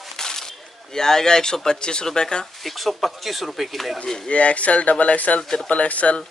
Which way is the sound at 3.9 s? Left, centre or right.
Centre.